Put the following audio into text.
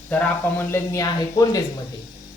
तर आपा म्हणलं मी आहे कोंडेजमध्ये.